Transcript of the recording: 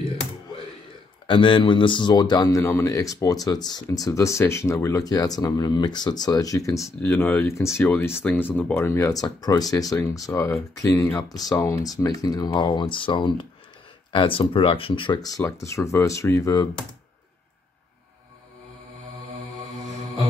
And then when this is all done, then I'm going to export it into this session that we're looking at, and I'm going to mix it so that you can see all these things on the bottom here. It's like processing, so cleaning up the sounds, making them how I want to sound, add some production tricks like this reverse reverb.